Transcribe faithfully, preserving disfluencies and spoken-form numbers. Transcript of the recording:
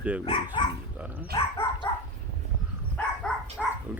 되고 있습니다.